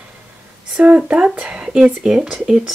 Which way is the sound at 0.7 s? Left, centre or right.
Right.